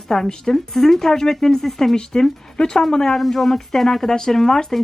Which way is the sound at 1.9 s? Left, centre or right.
Centre.